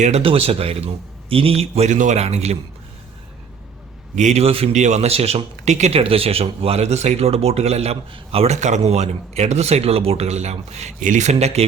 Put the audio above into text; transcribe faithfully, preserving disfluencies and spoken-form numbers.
ഇടതുവശത്തായിരുന്നു. ഇനി വരുന്നവരാണെങ്കിലും gate way of India വന്ന ശേഷം, ടിക്കറ്റ് എടുത്ത ശേഷം വലത് സൈഡിലുള്ള ബോട്ടുകളെല്ലാം അവിടെ കറങ്ങുവാനും ഇടത് സൈഡിലുള്ള ബോട്ടുകളെല്ലാം എലിഫന്റ കേവ്.